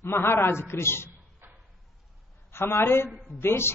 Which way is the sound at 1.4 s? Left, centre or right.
Right.